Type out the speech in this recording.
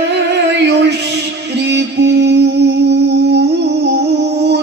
يشركون.